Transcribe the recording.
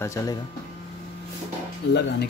चलेगा। लगाने।